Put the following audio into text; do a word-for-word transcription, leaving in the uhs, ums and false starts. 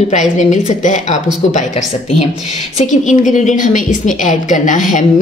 Price में मिल सकता है, आप उसको बाय कर सकते हैं। सेकंड इंग्रेडिएंट हमें इसमें ऐड करना है।